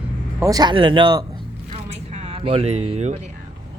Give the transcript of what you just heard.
ของฉันเหรอเนาะ เอาไหมคะ บ่เหลว บ่ได้เอา